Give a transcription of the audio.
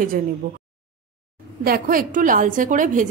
ভেজে নেব। দেখো একটু লালচে করে ভেজে।